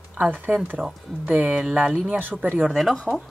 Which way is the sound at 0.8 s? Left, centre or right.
Centre.